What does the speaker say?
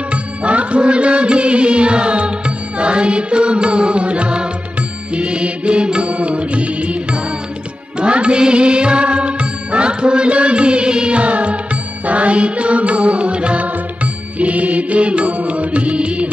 আকুল হিয়া, তাই তো মোরা কেঁদে মরি হায়। ভাবিয়া আকুল হিয়া, তাই তো মোরা কেঁদে মরি।